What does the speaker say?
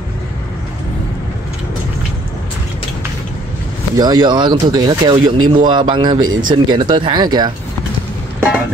Vợ ơi, con Thư Kỳ nó kêu Dượng đi mua băng vệ sinh kìa, nó tới tháng rồi kìa.